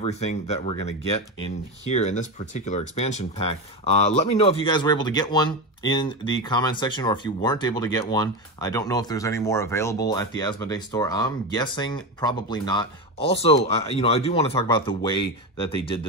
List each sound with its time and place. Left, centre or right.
0.0 s speech: left